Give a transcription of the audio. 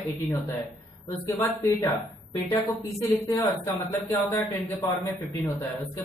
18 होता है। उसके बाद पेटा, पेटा को पी से लिखते हैं और इसका मतलब क्या होता है, 10 के पावर में 15 होता है। उसके